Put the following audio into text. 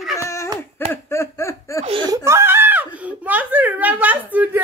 Mommy remembers today.